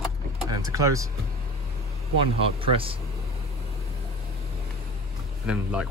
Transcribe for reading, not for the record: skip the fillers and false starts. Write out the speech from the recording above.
And to close, one hard press. And then like